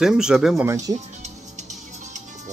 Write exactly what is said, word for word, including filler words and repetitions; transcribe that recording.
Tym, żeby, momencik.